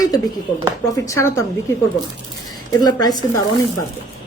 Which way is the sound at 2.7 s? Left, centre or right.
Centre.